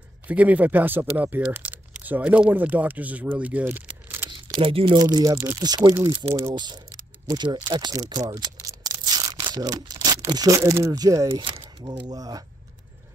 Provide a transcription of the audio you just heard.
Forgive me if I pass something up here. So I know one of the doctors is really good. And I do know they have the squiggly foils, which are excellent cards. So I'm sure Editor J will